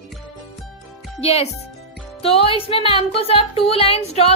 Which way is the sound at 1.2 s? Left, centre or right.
Centre.